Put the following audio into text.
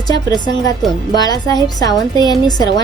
प्रसंगातून बाळासाहेब सावंत यांनी सर्वांना.